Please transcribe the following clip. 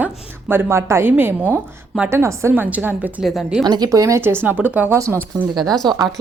మరి మా టైం ఏమో మటన్ అస్సలు మంచిగా అనిపించలేదండి. మనకి పొయ్యి మీద చేసినప్పుడు పొగాసన వస్తుంది కదా, సో అట్లా.